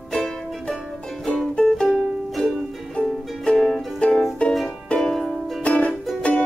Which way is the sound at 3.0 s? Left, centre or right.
Centre.